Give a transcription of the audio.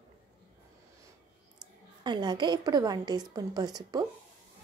అలాగే ఇప్పుడు 1 tea spoon పసుపు.